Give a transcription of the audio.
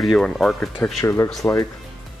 And architecture looks like.